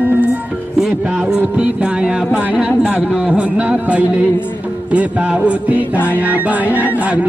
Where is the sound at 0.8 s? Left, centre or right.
Centre.